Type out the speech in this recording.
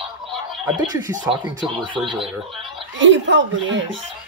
I bet you he's talking to the refrigerator. He probably is.